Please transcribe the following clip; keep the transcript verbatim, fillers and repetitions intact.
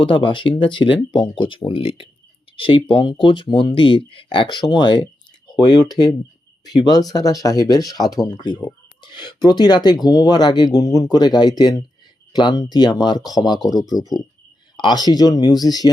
একদা বাসিন্দা ছিলেন পঙ্কজ মল্লিক। সেই পঙ্কজ মন্দির একসময় হয়ে ওঠে ভিবালসারা সাহেবের সাধন গৃহ। প্রতি রাতে ঘুমোবার আগে গুনগুন করে গাইতেন, ক্লান্তি আমার ক্ষমা করো প্রভু। আশি জন মিউজিশিয়ান।